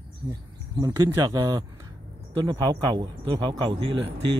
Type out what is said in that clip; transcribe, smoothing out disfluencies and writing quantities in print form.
มันขึ้นจาก ต้นมะพร้าวเก่าต้นมะพร้าวเก่าที่เลยที่